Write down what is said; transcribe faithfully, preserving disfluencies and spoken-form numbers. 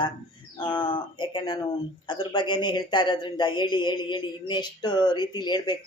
ಯಾಕೆ ನಾನು ಅದ್ರ ಬಗ್ಗೆನೇ ಹೇಳ್ತಾ ಇರೋದ್ರಿಂದ ಹೇಳಿ ಹೇಳಿ ಹೇಳಿ ಇನ್ನೆಷ್ಟು ರೀತಿಲಿ ಹೇಳಬೇಕು.